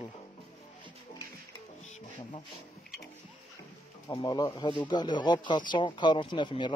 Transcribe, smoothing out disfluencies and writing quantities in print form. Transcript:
اسمح لنا. اما لا، هادو كاع les robes 449 mille.